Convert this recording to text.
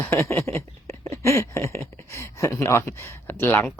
นอนหลัง